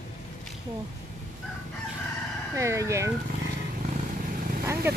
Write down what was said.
Wow. Đây là dạng bán cho.